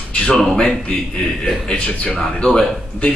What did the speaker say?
Ci sono momenti eccezionali dove devi